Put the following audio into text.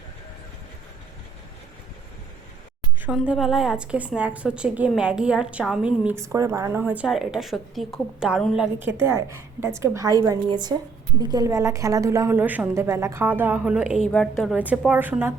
সন্ধেবেলায় আজকে স্ন্যাক্স হচ্ছে গিয়ে ম্যাগি আর চাউমিন মিক্স করে বানানো হয়েছে, আর এটা সত্যি খুব দারুণ লাগে খেতে। আর এটা আজকে ভাই বানিয়েছে। বিকেলবেলা খেলাধুলা হলো, সন্ধেবেলা খাওয়া দাওয়া হলো, এইবার তো রয়েছে পড়াশোনা।